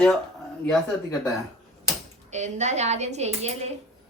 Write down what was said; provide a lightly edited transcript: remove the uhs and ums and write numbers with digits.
Gas കത്തിക്കട്ടെ. എന്താ ആദ്യം ചെയ്യല്?